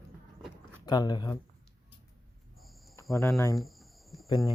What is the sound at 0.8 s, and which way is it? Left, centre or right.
Speech, centre.